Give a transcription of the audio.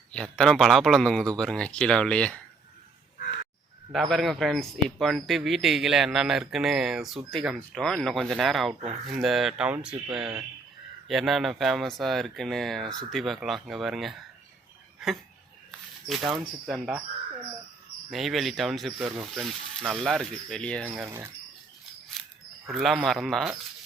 எத்தனை பலாப்பழம் தொங்குது பாருங்க கீழே உள்ளேயே. இந்தா பாருங்க ஃப்ரெண்ட்ஸ், இப்போ வந்துட்டு வீட்டுக்கு கீழே என்னென்ன இருக்குன்னு சுற்றி காமிச்சிட்டோம். இன்னும் கொஞ்சம் நேரம் ஆகட்டும், இந்த டவுன்ஷிப்பு என்னென்ன ஃபேமஸாக இருக்குன்னு சுற்றி பார்க்கலாம். இங்கே பாருங்க, இது டவுன்ஷிப் தான்டா, நெய்வேலி டவுன்ஷிப்பில் இருக்கும் ஃப்ரெண்ட்ஸ். நல்லா இருக்குது வெளியே. அங்கேருங்க ஃபுல்லாக மரம் தான்.